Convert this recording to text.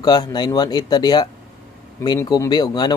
Ka 918 ta diha. Main kombi og nganong.